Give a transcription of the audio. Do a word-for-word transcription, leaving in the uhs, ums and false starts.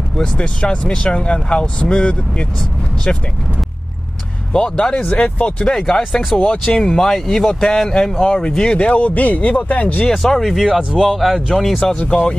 With this transmission and how smooth it's shifting. Well, that is it for today, guys. Thanks for watching my Evo ten M R review. There will be Evo ten G S R review as well as Johnny Sasuko.